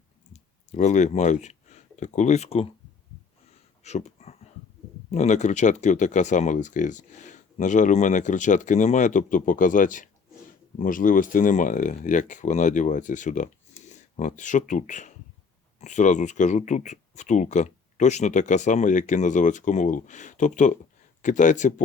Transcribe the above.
Вали мають таку лиску, щоб. Ну, на крильчатки така сама лиска є. На жаль, у мене крильчатки немає, тобто показати можливості немає, як вона одягається сюди. От, що тут? Зразу скажу, тут втулка точно така сама, як і на заводському валу. Тобто китайці.